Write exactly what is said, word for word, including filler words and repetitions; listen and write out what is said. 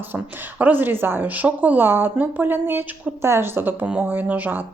Розрізаю шоколадну паляничку, теж за допомогою ножа.